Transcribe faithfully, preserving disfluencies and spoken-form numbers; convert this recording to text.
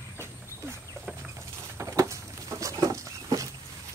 (no speech)